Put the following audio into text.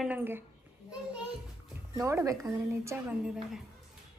ಅಣ್ಣಂಗೆ ನೋಡ್ಬೇಕಂದ್ರೆ ನಿಜ ಬಂದಿದ್ದಾರೆ.